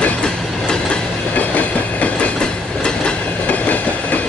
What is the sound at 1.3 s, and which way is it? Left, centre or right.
Train, left.